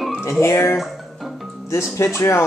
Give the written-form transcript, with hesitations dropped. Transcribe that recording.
And here, this picture.